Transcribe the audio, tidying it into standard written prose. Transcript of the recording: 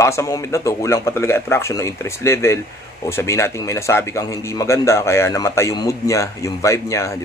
Baka sa moment na to, kulang pa talaga attraction o interest level, o sabihin natin may nasabi kang hindi maganda, kaya namatay yung mood niya, yung vibe niya, di